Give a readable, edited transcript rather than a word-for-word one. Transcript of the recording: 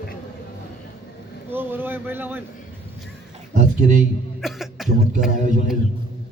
আজকের এই চমৎকার আয়োজনের।